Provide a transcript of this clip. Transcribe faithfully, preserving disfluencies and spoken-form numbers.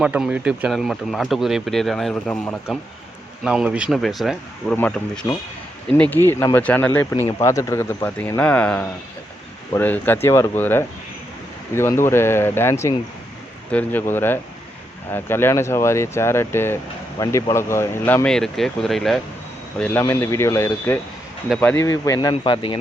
மற்றும் YouTube channel மற்றும் நாட்டுக்குதிரை பிரியர் அனைவருக்கும் வணக்கம். நான் உங்கள் விஷ்ணு பேசுகிறேன், உருமாற்றம் விஷ்ணு. இன்றைக்கி நம்ம சேனலில் இப்போ நீங்கள் பார்த்துட்டு இருக்கிறது பார்த்தீங்கன்னா ஒரு கத்தியவார் குதிரை. இது வந்து ஒரு டான்ஸிங் தெரிஞ்ச குதிரை. கல்யாண சவாரி, சேரட்டு, வண்டி பழக்கம் எல்லாமே இருக்குது குதிரையில். அது எல்லாமே இந்த வீடியோவில் இருக்குது. இந்த பதிவு இப்போ என்னன்னு பார்த்தீங்கன்னா.